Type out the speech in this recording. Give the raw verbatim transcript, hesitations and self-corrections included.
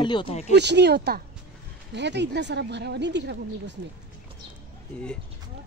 होता है। कुछ नहीं होता है तो इतना सारा भरा हुआ नहीं दिख रहा मम्मी को उसमें। ये।